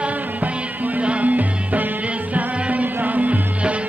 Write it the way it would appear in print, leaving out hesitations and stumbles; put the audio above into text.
ای خدا.